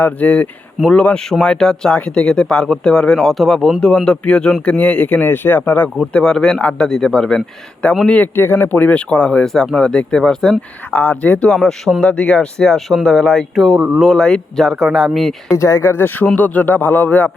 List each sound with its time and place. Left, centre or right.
0.0 s speech: left
5.2 s speech: left
6.1 s speech: centre
8.4 s speech: left; by 10.6 s centre
10.9 s speech: left
13.7 s speech: right
14.0 s speech: centre
15.5 s speech: left
16.2 s speech: left